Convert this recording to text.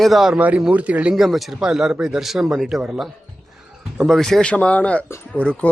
கேதார் மாதிரி மூர்த்திகள் லிங்கம் வச்சிருப்பா. எல்லாரும் போய் தரிசனம் பண்ணிட்டு வரலாம். ரொம்ப விசேஷமான ஒரு.